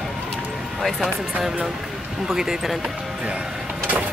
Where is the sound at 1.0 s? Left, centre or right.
Centre.